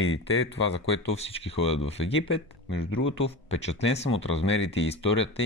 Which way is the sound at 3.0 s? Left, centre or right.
Left.